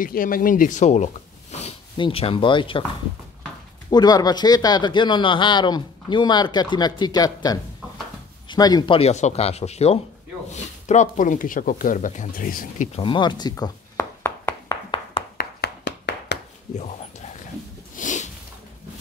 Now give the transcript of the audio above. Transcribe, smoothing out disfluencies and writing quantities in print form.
Én meg mindig szólok. Nincsen baj, csak udvarba sétáltak, jön onnan három Newmarketi, meg ti ketten. És megyünk Pali a szokásos, jó? Jó. Trappolunk, és akkor körbekentrézünk. Itt van Marcika. Jó van, drágám.